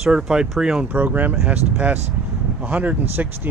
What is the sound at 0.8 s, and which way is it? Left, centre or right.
Speech, right.